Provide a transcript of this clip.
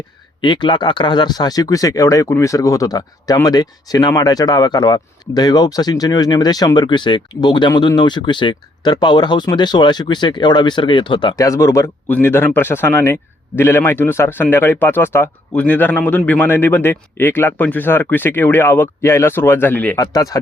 1,11,600 cusec एवढा एकूण विसर्ग होत होता. त्यामध्ये सीना माढ्याच्या डावा कालवा, दहिगाव उपसा सिंचन योजनेमध्ये 100 क्युसेक, बोगद्यामधून 900 क्युसेक तर पॉवर हाऊसमध्ये 1600 क्युसेक एवढा विसर्ग येत होता. त्याचबरोबर उजनी धरण प्रशासनाने दिलेल्या माहितीनुसार संध्याकाळी 5 वाजता उजनी धरणामधून भीमा नदीमध्ये 1,25,000 क्युसेक एवढी आवक यायला सुरुवात झालेली आहे. आत्ताच.